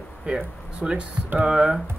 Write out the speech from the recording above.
here. So let's